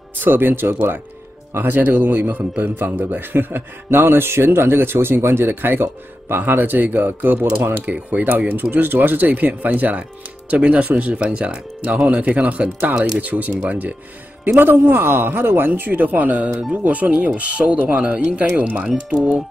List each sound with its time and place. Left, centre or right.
0.2 s a man's voice: right
7.8 s speech: right
13.2 s speech: right
14.6 s a man's voice: right; by 19.4 s centre